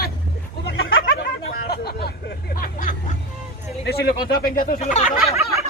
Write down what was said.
Ini silikon siapa yang jatuh? Silikon siapa?